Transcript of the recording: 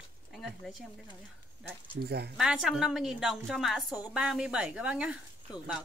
Anh ơi, lấy cho em cái giò đấy. 350.000 đồng cho mã số 37 các bác nhá. Thử bảo.